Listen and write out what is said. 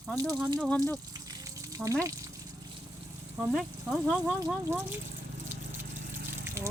หอมดูหอมดูหอมดู หอมไหม หอมไหมหอมหอมหอมหอมหอม